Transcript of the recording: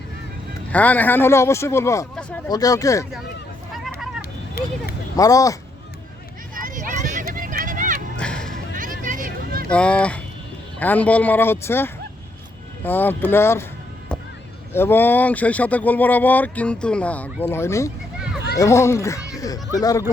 হ্যাঁ হ্যাঁ হলে অবশ্যই বলবা। ওকে ওকে, মারো। হ্যান্ড বল মারা হচ্ছে প্লেয়ার, এবং সেই সাথে গোল বরাবর, কিন্তু না, গোল হয়নি এবং প্লেয়ার।